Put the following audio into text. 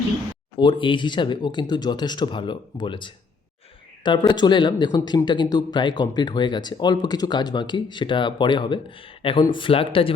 ওর age হিসাবে ও কিন্তু যথেষ্ট ভালো বলেছে। তারপরে চলে এলাম, দেখুন থিমটা কিন্তু প্রায় কমপ্লিট হয়ে গেছে, অল্প কিছু কাজ বাকি, সেটা পরে হবে। এখন ফ্ল্যাগটা।